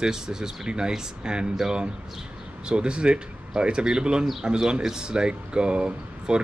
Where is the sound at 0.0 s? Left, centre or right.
Centre.